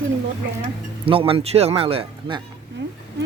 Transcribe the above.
ขึ้นลดลงนะ นกมันเชื่องมากเลยเนี่ย